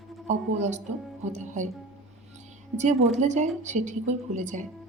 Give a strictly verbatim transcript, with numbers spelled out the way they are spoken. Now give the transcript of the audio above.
অপদস্থ হতে হয়। যে বদলে যায় সে ঠিকই ভুলে যায়।